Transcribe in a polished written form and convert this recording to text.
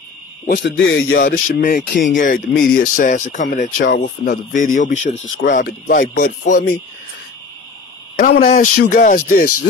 What's the deal, y'all? This your man King Eric, the Media Assassin, coming at y'all with another video. Be sure to subscribe and the like button for me. And I want to ask you guys this.